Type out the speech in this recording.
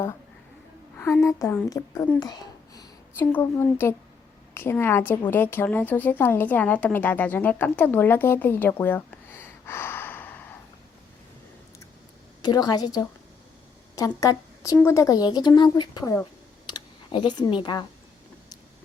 하나도 안 기쁜데. 친구분들께는 아직 우리의 결혼 소식을 알리지 않았답니다. 나중에 깜짝 놀라게 해드리려고요. 들어가시죠. 잠깐 친구들과 얘기 좀 하고 싶어요. 알겠습니다.